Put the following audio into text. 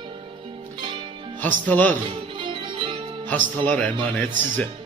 Hastalar, hastalar emanet size.